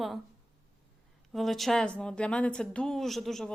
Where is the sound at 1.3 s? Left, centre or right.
Centre.